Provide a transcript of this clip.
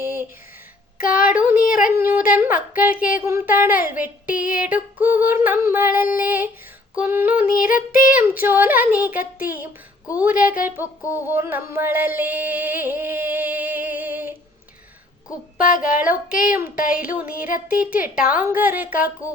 കാടു നിറഞ്ഞുതൻ മക്കൾക്കേകും തണൽ വെട്ടിയെടുക്കുവോർ നമ്മളല്ലേ. കുന്നു നിരത്തിയും ചോല നികത്തിയും കൂരകൾ പൊക്കുവോർ നമ്മളല്ലേ. കുപ്പകളൊക്കെയും ടൈലു നിരത്തിട്ട് ടാങ്കർ കാക്കു.